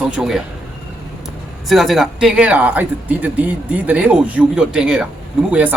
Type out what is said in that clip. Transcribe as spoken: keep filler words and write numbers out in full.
ဆုံးရှုံးခဲ့ရစဉ်းစားစဉ်းစားတင်ခဲ့တာအဲ့ဒီဒီဒီသတင်းကိုယူပြီးတော့တင်ခဲ့တာလူမှုကွန်ရက်။